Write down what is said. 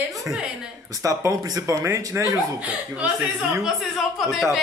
Não vê, né? Os tapão principalmente, né, Josuka? Que vocês vão poder ver.